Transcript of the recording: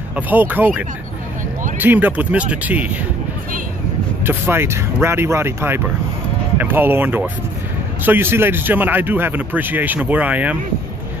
Of Hulk Hogan teamed up with Mr. T to fight Rowdy Roddy Piper and Paul Orndorff. So you see, ladies and gentlemen, I do have an appreciation of where I am.